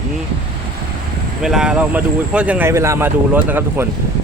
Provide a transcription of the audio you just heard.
เวลาเรามาดูเพราะยังไงเวลามาดูรถนะครับทุกคน